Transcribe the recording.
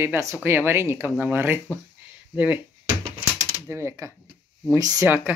Ребят, сколько я вареників наварила. Диви, диви, яка мисяка.